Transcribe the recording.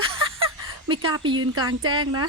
ไม่กล้าไปยืนกลางแจ้งนะ